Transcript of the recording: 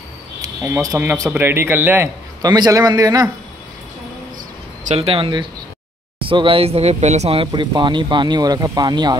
और मस्त हमने अब सब रेडी कर लिया है। तो हम भी चले मंदिर है ना, चलते हैं मंदिर। सो गाइस देखिए पहले से हमारे पूरी पानी पानी हो रखा, पानी आ